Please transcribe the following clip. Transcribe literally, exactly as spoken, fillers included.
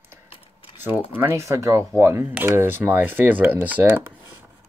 So minifigure one is my favourite in the set.